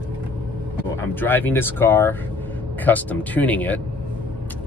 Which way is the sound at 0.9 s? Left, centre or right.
Centre.